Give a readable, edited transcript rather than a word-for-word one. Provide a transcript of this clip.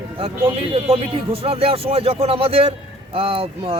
committee ঘোষণা দেওয়ার সময় যখন আমাদের